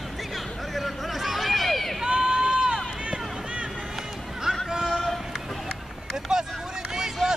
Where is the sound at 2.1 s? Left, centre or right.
Right.